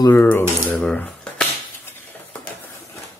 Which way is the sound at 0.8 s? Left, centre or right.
Centre.